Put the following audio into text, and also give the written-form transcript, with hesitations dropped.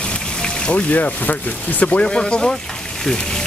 Oh yeah, perfecto. ¿Y cebolla, por favor? Sí.